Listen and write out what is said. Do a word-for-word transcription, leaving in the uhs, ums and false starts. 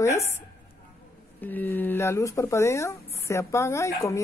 ¿Ves? La luz parpadea, se apaga y comienza.